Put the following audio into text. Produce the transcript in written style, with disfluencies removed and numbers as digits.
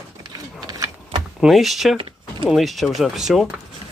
Нижче, ну, нижче вже все.